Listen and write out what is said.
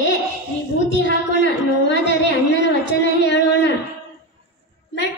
ವಿಭೂತಿ ಹಾಕೋಣ, ನೋವಾದರೆ ಅಣ್ಣನ ವಚನ ಹೇಳೋಣ.